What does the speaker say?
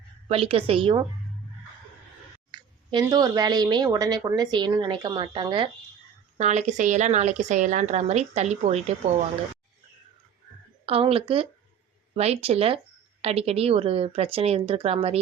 வலிக்க செய்யும். எந்த ஒரு வேலையுமே உடனே உடனே செய்யணும்னு நினைக்க மாட்டாங்க. நாளைக்கு செய்யலாம், நாளைக்கு செய்யலான்ற மாதிரி தள்ளி போயிட்டே போவாங்க. அவங்களுக்கு வயிற்றில் அடிக்கடி ஒரு பிரச்சனை இருந்திருக்கிற மாதிரி.